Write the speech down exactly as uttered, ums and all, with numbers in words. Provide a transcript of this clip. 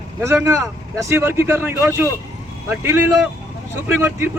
నిజంగా ఎస్సీ వర్గీకరణ ఈరోజు మరి ఢిల్లీలో సుప్రీంకోర్టు తీర్పు.